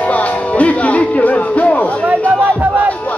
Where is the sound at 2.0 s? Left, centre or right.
Right.